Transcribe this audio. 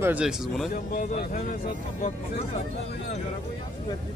Vereceksiniz bunu?